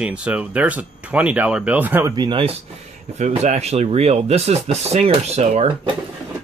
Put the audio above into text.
So there's a $20 bill. That would be nice if it was actually real. This is the Singer Sewer.